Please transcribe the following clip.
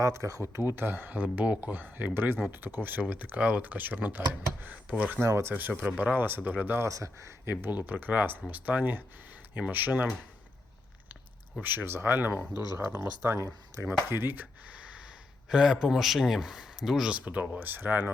Отута глибоко, як бризнув, то тако все витикало, така чорнота. Поверхнево це все прибиралося, доглядалося і було в прекрасному стані. І машина взагалі в загальному дуже гарному стані, як на такий рік. По машині дуже сподобалось. Реально.